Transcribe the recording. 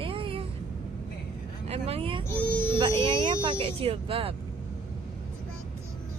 Yaya. Emangnya Mbak Yaya pakai jilbab?